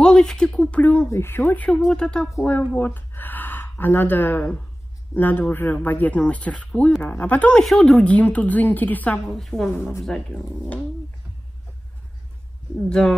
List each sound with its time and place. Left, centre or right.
0.0 s a sound: centre
0.7 s speech: left
1.0 s speech: left
1.9 s speech: centre
2.7 s speech: left; by 8.0 s centre
8.0 s speech: centre
9.3 s a woman's voice: centre
13.0 s speech: centre